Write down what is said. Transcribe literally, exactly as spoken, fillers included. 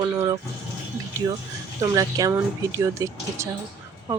কোনো রকম ভিডিও, তোমরা কেমন ভিডিও দেখতে চাও।